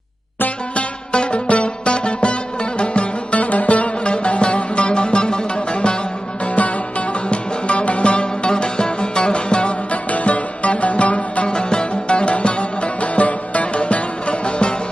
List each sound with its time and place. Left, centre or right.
0.8 s music: left
3.3 s music: left
7.3 s music: left
9.9 s music: left
11.4 s music: left